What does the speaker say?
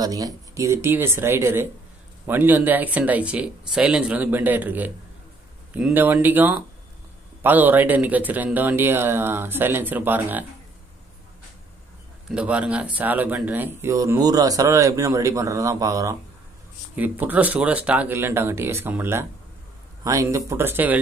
பாத்தீங்க, இது TVS rider. வண்டி வந்து ஆக்சிடென்ட் ஆயிடுச்சு, சைலன்சர் வந்து பெண்ட் ஆகிட்டு இருக்கு. இந்த வண்டிக்கும் பார்த்து ஒரு ரைடர் நிற்க வச்சிருக்கேன். இந்த வண்டியை சைலன்சர் பாருங்கள், இந்த பாருங்கள் சேலோ பெண்டுன்னு. இது ஒரு 100 ரூபா செலவில் எப்படி நம்ம ரெடி பண்ணுறது தான் பார்க்குறோம். இது புட்ரஸ்ட் கூட ஸ்டாக் இல்லைன்ட்டாங்க டிவிஎஸ் கம்பெனியில். ஆனால் இந்த புட்ரஸ்ட்டே.